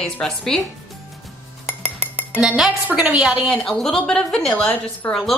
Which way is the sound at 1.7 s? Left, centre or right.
Centre.